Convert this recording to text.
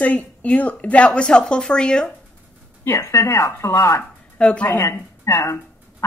So that was helpful for you? Yes, that helps a lot. Okay. I